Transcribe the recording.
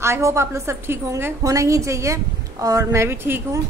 I hope आप लोग सब ठीक होंगे, होना ही चाहिए, और मैं भी ठीक हूँ।